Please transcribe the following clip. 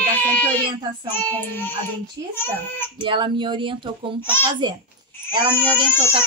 Bastante orientação com a dentista e ela me orientou como tá fazendo. Ela me orientou tá